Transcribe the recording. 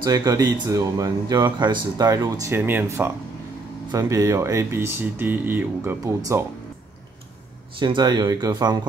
这个例子，我们就要开始带入切面法，分别有 A、B、C、D、E 五个步骤。现在有一个方块。